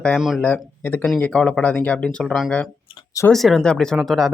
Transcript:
பயமும் இல்லை, எதுக்கும் நீங்கள் கவலைப்படாதீங்க அப்படின்னு சொல்கிறாங்க. சோசியர் வந்து அப்படி சொன்னதோட.